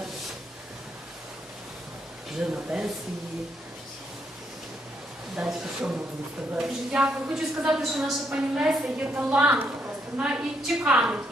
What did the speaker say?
Вже на пенсії. Далі що можна сказати? Дуже дякую. Хочу сказати, що наша пані Леся є талант просто. Вона і чеканить.